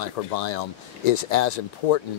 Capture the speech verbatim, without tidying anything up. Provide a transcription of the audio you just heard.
Microbiome is as important.